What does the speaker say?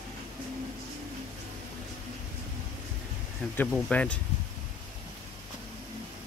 A double bed.